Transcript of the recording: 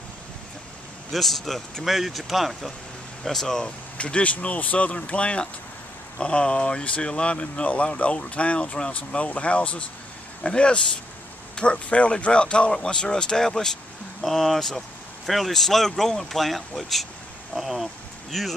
This is the Camellia japonica. That's a traditional southern plant. You see a lot in a lot of the older towns around some of the older houses. And it's fairly drought tolerant once they're established. It's a fairly slow growing plant, which usually